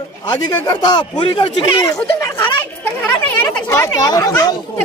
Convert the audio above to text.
आधी काय करता, पूरी कर चिकनी। खुद खा रहा है, खराब नहीं है। क्या है?